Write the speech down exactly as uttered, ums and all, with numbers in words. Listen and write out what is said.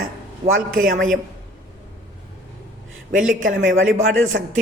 வாழ்க்கை அமையும். வெள்ளிக்கிழமை வழிபாடு சக்தி.